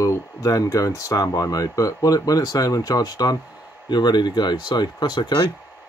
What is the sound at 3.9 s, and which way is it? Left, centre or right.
Speech, left.